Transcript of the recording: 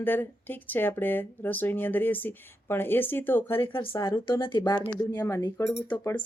અંદર ઠીક છે, આપણે રસોઈની અંદર એસી, પણ એસી તો ખરેખર સારું તો નથી. બહારની દુનિયામાં નીકળવું તો પડશે.